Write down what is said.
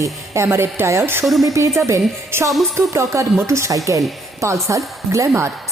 MRF tyre শোরুমে পেয়ে যাবেন সমস্ত প্রকার মোটরসাইকেল, পালসার, গ্ল্যামার।